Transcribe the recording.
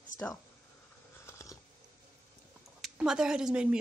Still. Motherhood has made me